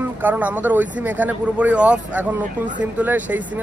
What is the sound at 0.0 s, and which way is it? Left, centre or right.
Speech, centre.